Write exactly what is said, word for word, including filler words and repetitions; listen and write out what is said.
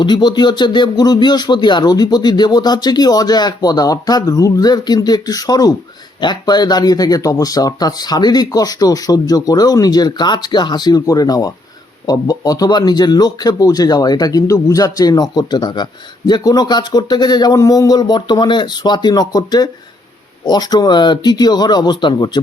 অধিপতি হচ্ছে দেবগুরু বৃহস্পতি, আর অধিপতি দেবতা হচ্ছে কি অজয় এক পদা, অর্থাৎ রুদ্রের কিন্তু একটি স্বরূপ, এক পায়ে দাঁড়িয়ে থেকে তপস্যা, অর্থাৎ শারীরিক কষ্ট সহ্য করেও নিজের কাজকে হাসিল করে নেওয়া অথবা নিজের লক্ষ্যে পৌঁছে যাওয়া, এটা কিন্তু বুঝাচ্ছে এই নক্ষত্রে থাকা। যে কোনো কাজ করতে গেছে, যেমন মঙ্গল বর্তমানে স্বাতী নক্ষত্রে অষ্টম তৃতীয় ঘরে অবস্থান করছে।